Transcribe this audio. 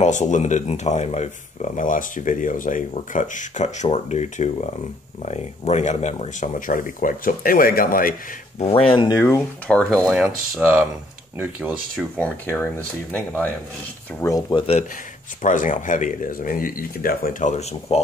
Also limited in time. I've my last two videos I were cut short due to my running out of memory, so I'm gonna try to be quick. So anyway, I got my brand new Tar Heel Ants Nucleus 2 Formicarium this evening, and I am just thrilled with it. Surprising how heavy it is. I mean, you can definitely tell there's some quality.